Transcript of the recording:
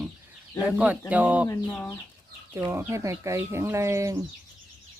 แล้วก็จอก แม่นบ่ จอกให้ไข่ไก่แข็งแรง